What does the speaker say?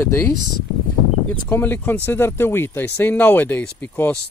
Nowadays, it's commonly considered a weed. I say nowadays because